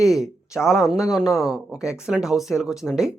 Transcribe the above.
చాలా అందంగా ఉన్న ఒక ఎక్సలెంట్ హౌస్ సేల్కి వచ్చిందండి.